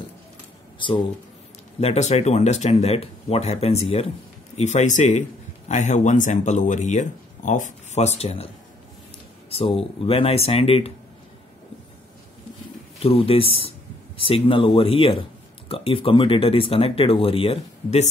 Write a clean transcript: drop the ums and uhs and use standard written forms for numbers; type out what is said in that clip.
So let us try to understand that what happens here. If I say I have one sample over here of first channel. So when I send it through this signal over here, if commutator is connected over here, this